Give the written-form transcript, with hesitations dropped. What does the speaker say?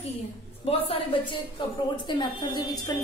کی ہے؟ بہت سارے بچے اپروچ تے میتھڈ دے وچ۔